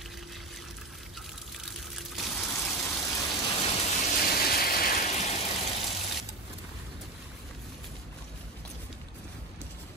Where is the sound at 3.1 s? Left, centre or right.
Centre.